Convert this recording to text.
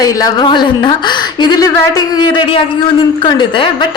ಇಲ್ಲ ಬಾಲನ್ನು. ಇದರಲ್ಲಿ ಬ್ಯಾಟಿಂಗ್ ರೆಡಿಯಾಗಿ ನಿಂತ್ಕೊಂಡಿದೆ, ಬಟ್.